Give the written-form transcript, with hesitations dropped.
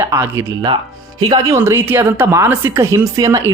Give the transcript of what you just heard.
ಆಗಿರಲಿಲ್ಲ. ಹೀಗಾಗಿ ಒಂದು ರೀತಿಯಾದಂಥ ಮಾನಸಿಕ ಹಿಂಸೆಯನ್ನ.